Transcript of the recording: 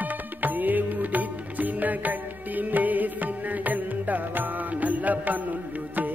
దేవుడిచ్చిన గడ్డి మేసిన ఎండవానల పనులు.